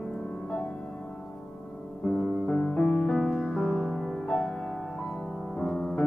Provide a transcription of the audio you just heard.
(no speech)